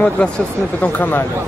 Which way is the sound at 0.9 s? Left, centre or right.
Left.